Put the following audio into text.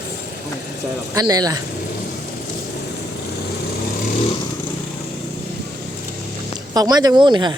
ใช่หรอ อันไหนล่ะ ออกมาจากวงนี่ค่ะ